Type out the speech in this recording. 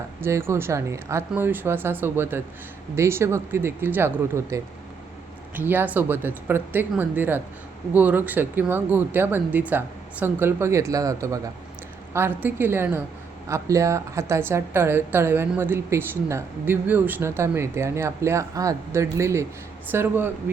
जयघोषाने आत्मविश्वासासोबतच देशभक्ती देखील जागृत होते. यासोबतच प्रत्येक मंदिरात गोरक्ष किंवा गोत्याबंदीचा संकल्प घेतला जातो बघा. आरती केल्यानं आपल्या हाताच्या तळव्यांमधील पेशींना दिव्य उष्णता मिळते आणि आपल्या आत दडलेले सर्व.